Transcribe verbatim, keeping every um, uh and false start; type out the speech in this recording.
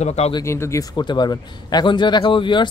বা কাউকে কিন্তু গিফট করতে পারবেন। এখন যেটা দেখাবো ভিউয়ার্স।